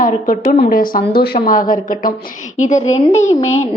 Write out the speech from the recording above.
இருக்கட்டும், நம்முடைய சந்தோஷமாக இருக்கட்டும், இதை ரெண்டையுமே.